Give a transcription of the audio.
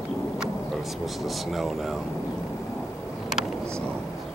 But it's supposed to snow now. So.